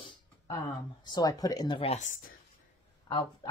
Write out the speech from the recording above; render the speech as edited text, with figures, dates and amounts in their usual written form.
So I put it in the rest. I'll